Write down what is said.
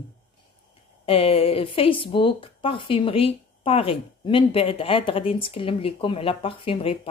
فيسبوك Parfumerie Paris. من بعد عاد غادي نتكلم لكم على Parfumerie.